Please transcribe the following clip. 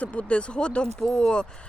Буде згодом по